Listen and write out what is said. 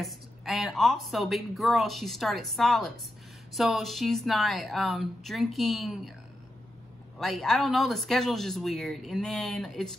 And also, baby girl, she started solids. So she's not drinking, like, I don't know, the schedule's just weird. And then it's